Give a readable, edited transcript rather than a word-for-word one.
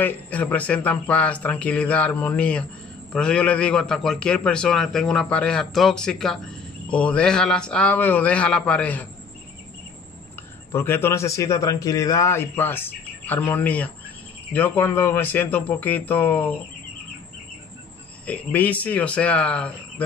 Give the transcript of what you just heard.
Representan paz, tranquilidad, armonía. Por eso yo les digo hasta cualquier persona que tenga una pareja tóxica, o deja las aves o deja la pareja. Porque esto necesita tranquilidad y paz, armonía. Yo cuando me siento un poquito busy, o sea,